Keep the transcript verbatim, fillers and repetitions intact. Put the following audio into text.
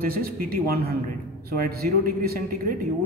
This is P T one hundred. So at zero degree centigrade you would